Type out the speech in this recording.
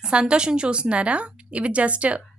సంతోషం చూస్తున్నారా? ఇవి జస్ట్.